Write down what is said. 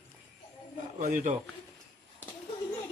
മതി കേട്ടോ.